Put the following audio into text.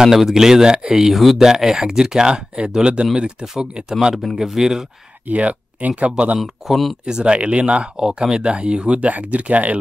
Nabadgelyada ee Yuhuudda ee xagjirka ah ee dowladdan midigta fog Itamar Ben Gvir iyo in ka badan 1000 Israa'iiliin ah oo ka mid ah Yuhuudda xagjirka ee.